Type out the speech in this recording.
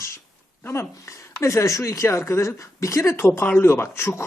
Tamam. Mesela şu iki arkadaşım bir kere toparlıyor bak. Çukur.